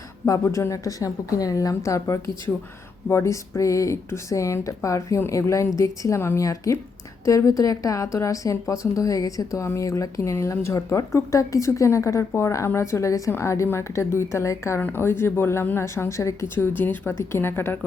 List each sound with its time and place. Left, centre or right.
0.4 s a woman's voice: left
14.8 s speech: left
15.0 s speech: left
16.6 s speech: left